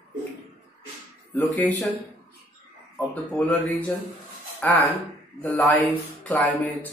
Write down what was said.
Location of the polar region and the life, climate.